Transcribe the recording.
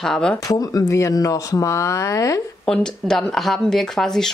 Habe, pumpen wir nochmal und dann haben wir quasi